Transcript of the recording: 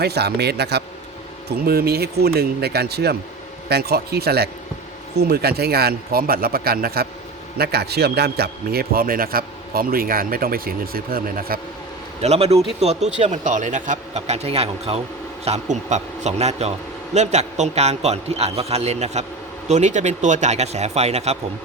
ให้ 3 เมตรนะครับ ถุงมือมีให้คู่หนึ่งในการเชื่อม แปรงเคาะขี้สแลก คู่มือการใช้งานพร้อมบัตรรับประกันนะครับ หน้ากากเชื่อมด้ามจับมีให้พร้อมเลยนะครับ พร้อมลุยงานไม่ต้องไปเสียเงินซื้อเพิ่มเลยนะครับ เดี๋ยวเรามาดูที่ตัวตู้เชื่อมกันต่อเลยนะครับ กับการใช้งานของเขา 3 ปุ่มปรับ 2 หน้าจอ เริ่มจากตรงกลางก่อนที่อ่านว่า current นะครับ ตัวนี้จะเป็นตัวจ่ายกระแสไฟนะครับผม